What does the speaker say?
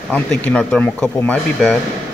I'm thinking our thermocouple might be bad.